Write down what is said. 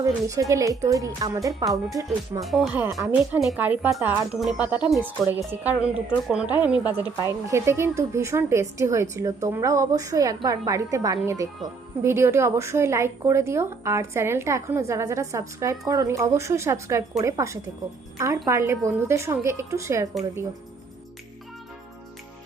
মিশে গেলেই তৈরি আমাদের পাউরুটির উপমা। ও হ্যাঁ, আমি এখানে কারি পাতা আর ধনে পাতাটা মিস করে গেছি, কারণ দুটোর কোনোটাই আমি বাজারে পাইনি। খেতে কিন্তু ভীষণ টেস্টি হয়েছিল, তোমরাও অবশ্যই একবার বাড়িতে বানিয়ে দেখো। ভিডিওটি অবশ্যই লাইক করে দিও, আর চ্যানেলটা এখনো যারা যারা সাবস্ক্রাইব করোনি অবশ্যই সাবস্ক্রাইব করে পাশে থেকো, আর পারলে বন্ধুদের সঙ্গে একটু শেয়ার করে দিও।